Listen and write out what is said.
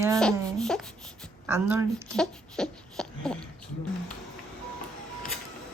미안해. 안 놀릴게.